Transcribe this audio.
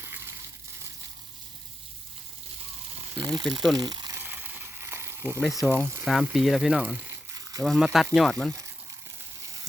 นี่มันเป็นต้น ปลูกได้ 2-3 ปีแล้วพี่น้อง แต่ว่ามาตัดยอดมัน